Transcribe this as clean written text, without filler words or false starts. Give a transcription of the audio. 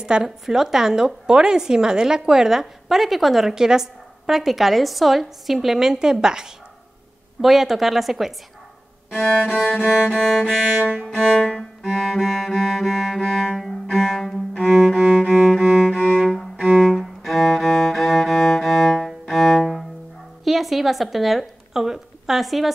Estar flotando por encima de la cuerda para que cuando requieras practicar el sol simplemente baje. Voy a tocar la secuencia. Y así vas a